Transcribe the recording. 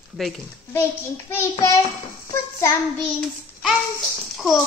Baking paper, put some beans and cook.